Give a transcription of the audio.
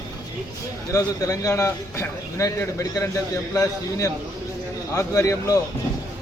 ఈరోజు Telangana United Medical and Health Employees Union ఆధ్వర్యంలో.